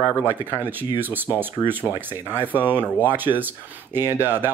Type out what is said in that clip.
Like the kind that you use with small screws from, like, say, an iPhone or watches, and that